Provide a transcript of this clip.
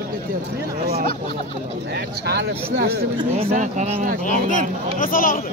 Chalib ishlashni bilmaysan.